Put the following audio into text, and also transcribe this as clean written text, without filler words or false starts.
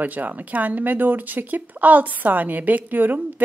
Bacağımı kendime doğru çekip 6 saniye bekliyorum.